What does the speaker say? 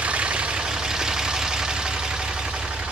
(no speech)